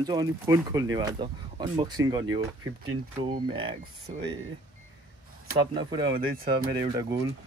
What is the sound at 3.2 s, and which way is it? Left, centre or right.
Speech, centre.